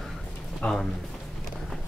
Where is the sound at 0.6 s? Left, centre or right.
Centre.